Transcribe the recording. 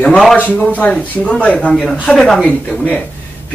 병화와 신금과의 관계는 합의 관계이기 때문에.